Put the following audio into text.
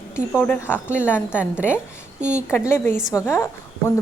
Tea powder ಹಾಕಲಿಲ್ಲ ಅಂತಂದರೆ ಈ ಕಡಲೆ ಬೇಯಿಸುವಾಗ ಒಂದು.